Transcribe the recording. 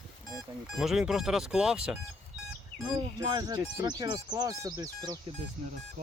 Може, він просто розклався? Ну, майже трохи розклався десь, трохи десь не розклався.